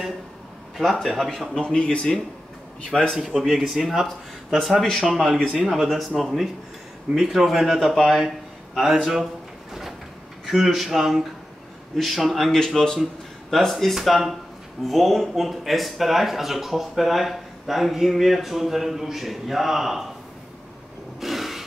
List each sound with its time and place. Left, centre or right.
1.0 s speech: centre
1.5 s a man's voice: centre
3.2 s a man's voice: centre
10.4 s a man's voice: centre
21.2 s a sound: centre